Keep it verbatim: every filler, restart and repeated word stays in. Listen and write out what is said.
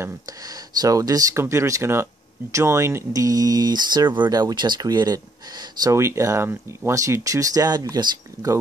So this computer is gonna join the server that we just created. So we, um, once you choose that, you just go.